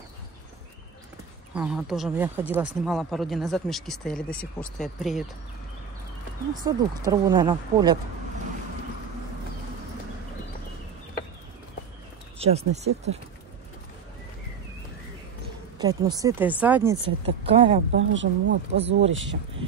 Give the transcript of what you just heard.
Ага, тоже я ходила, снимала пару дней назад, мешки стояли, до сих пор стоят, преют. Ну, в саду траву, наверное, полят. Частный сектор. Опять, ну с этой задницей такая, боже мой, позорище.